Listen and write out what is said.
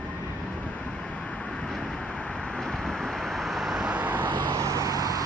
(no speech)